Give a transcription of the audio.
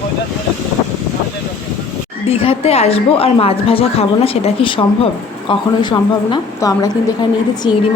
দীঘাতে আসবো আর মাছ ভাজা খাবো না, সেটা কি সম্ভব? কখনোই সম্ভব না। তো আমরা কিন্তু এখানে নিয়েছি চিংড়ি।